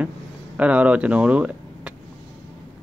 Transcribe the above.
အဲ့ဒါတော့ကျွန်တော်တို့